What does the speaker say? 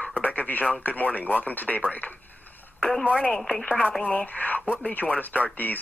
Rebecca Vigeant, good morning. Welcome to Daybreak. Good morning. Thanks for having me. What made you want to start these